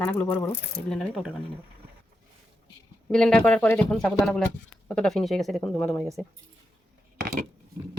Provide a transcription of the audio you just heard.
দানাগুলো বড় বড়, এই ব্লেন্ডারে পাউডার বানিয়ে নেব। ব্লেন্ডার করার পরে দেখুন সাবুদানাগুলো কতটা ফিনিশ হয়ে গেছে, দেখুন ধুমা ধুমা হয়ে গেছে।